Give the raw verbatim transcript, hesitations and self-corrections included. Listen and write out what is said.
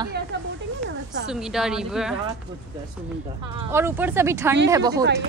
सुमिडा river. और ऊपर से अभी ठंड है बहुत।